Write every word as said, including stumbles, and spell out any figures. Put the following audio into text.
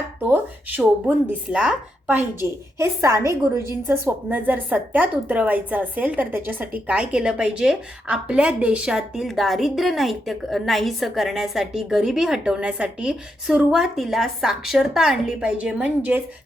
तो शोभून दिसला पाहिजे. हे साने गुरुजींचं स्वप्न जर सत्यात उतरवायचं असेल तर त्याच्यासाठी काय केलं पाहिजे? आपल्या देशातील दारिद्र्य नाहित्य नाहीसं करण्यासाठी, गरिबी हटवण्यासाठी सुरुवातीला साक्षरता आणली पाहिजे. म्हणजेच.